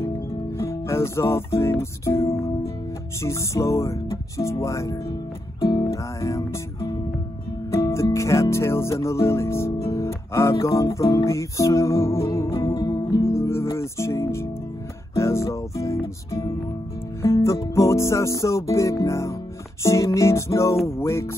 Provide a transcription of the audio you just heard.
As all things do. She's slower, she's wider, and I am too. The cattails and the lilies are gone from Beef Slough. The river is changing, as all things do. The boats are so big now, she needs no wakes.